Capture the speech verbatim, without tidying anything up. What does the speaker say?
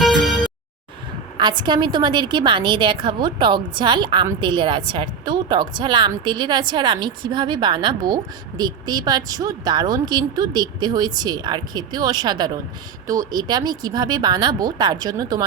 আজকে আমি তোমাদেরকে বানিয়ে দেখাবো টক ঝাল আম তেলের আচার। তো টক ঝাল আম তেলের আচার আমি কিভাবে বানাবো দেখতেই পাচ্ছ, দারুণ কিন্তু দেখতে হয়েছে আর খেতেও অসাধারণ। তো এটা আমি কিভাবে বানাবো তার জন্য তোমার।